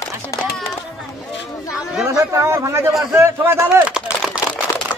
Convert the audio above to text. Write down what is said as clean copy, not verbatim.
গ্লাসের টাওয়ার ভাঙাইতে পারছে সবাই তাহলে।